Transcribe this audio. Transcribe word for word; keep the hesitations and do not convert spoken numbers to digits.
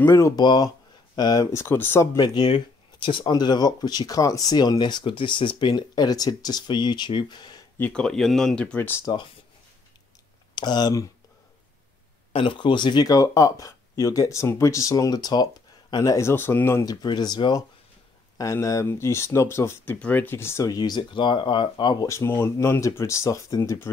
Middle bar, um, it's called the sub menu, just under the rock, which you can't see on this because this has been edited just for YouTube. You've got your non-debrid stuff. Um, and of course, if you go up, you'll get some widgets along the top, and that is also non-debrid as well. And um, you snobs of debrid, you can still use it because I, I, I watch more non-debrid stuff than debrid.